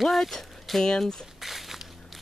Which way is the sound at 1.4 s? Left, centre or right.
Centre.